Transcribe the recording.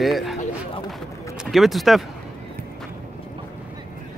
Give it to Steph.